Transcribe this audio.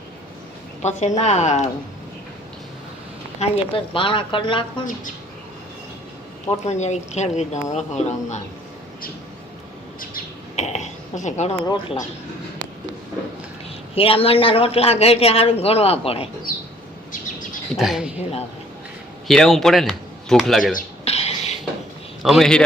પછી ના સાંજે પછી ભાણા કરી નાખો ને, પોટું જરી ફેરવી દઉં રસોડામાં. પછી ઘણો રોટલા, હીરામણના રોટલા ઘેટે સારું ઘડવા પડે. હીરાવે. હીરાવું પડે ને, ભૂખ લાગે તો. અમે હીરા.